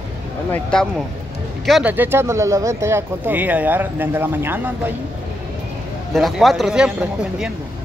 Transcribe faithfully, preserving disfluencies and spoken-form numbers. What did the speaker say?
Bueno, ahí estamos. ¿Y qué onda? Ya echándole la venta ya con todo. Sí, allá desde la mañana ando allí. De las cuatro siempre. Andamos vendiendo.